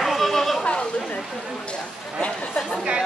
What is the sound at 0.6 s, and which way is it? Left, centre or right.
Chatter, left.